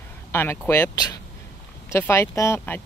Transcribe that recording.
I'm equipped to fight that.